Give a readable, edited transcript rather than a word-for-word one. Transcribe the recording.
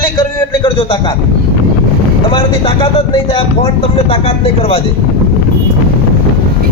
કરવી એટલી કરજો તાકાત. તમારાથી તાકાત જ નહીં થાય. આ ફોન તમને તાકાત નહીં કરવા દે.